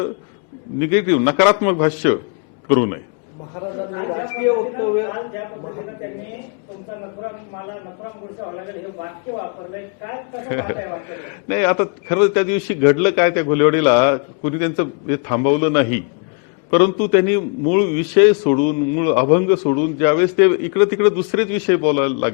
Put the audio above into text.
Negative, नकारात्मक भाष्य करू नये. महाराजांनी राजकीय वक्तव्य काल ज्या पद्धतीनं त्यांनी तुमचा नथुराम, मला नथुराम गोडसे व्हावं लागेल हे वाक्य वापरलंय, काय कसं पाहताय वाक्य? नाही, आता खरं त्या दिवशी घडलं काय, त्या घुलेवाडीला कुणी त्यांचं हे थांबवलं नाही, परंतु त्यांनी मूळ विषय सोडून, मूळ अभंग सोडून ज्यावेळेस ते इकडे तिकडे दुसरेच विषय बोलायला लागले.